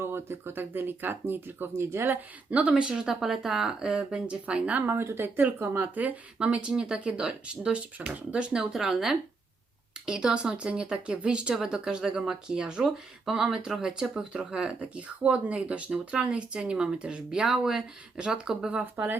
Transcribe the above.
Tylko tak delikatnie, tylko w niedzielę. No to myślę, że ta paleta będzie fajna. Mamy tutaj tylko maty, mamy cienie takie dość, przepraszam, dość neutralne. I to są cienie takie wyjściowe do każdego makijażu, bo mamy trochę ciepłych, trochę takich chłodnych, dość neutralnych cieni, mamy też biały, rzadko bywa w palecie.